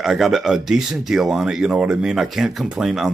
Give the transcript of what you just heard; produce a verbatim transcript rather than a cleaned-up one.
I got a, a decent deal on it, you know what I mean? I can't complain on